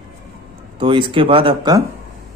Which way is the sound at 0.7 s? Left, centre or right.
Right.